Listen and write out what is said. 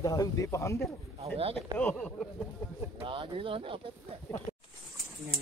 උදේ පාන්දර. ආ ඔයාගේ. ඔයාගේ විතර නේ අපෙත් නෑ.